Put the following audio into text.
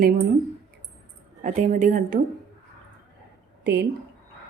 नाही म्हणून. आता यामध्ये घालतो तेल.